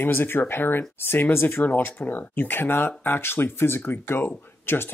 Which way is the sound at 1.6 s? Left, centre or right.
Left.